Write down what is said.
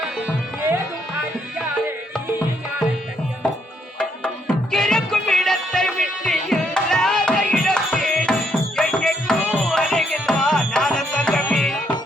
ஏதும் அறியாதடி ஞான தங்கமே. இருக்கும் இடத்தை விட்டு இல்லாத இடம் தேடி எங்கெங்கோ அலைகின்றான் ஞான தங்கமே.